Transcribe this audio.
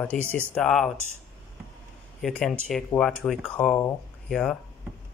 This is the out. You can check what we call here.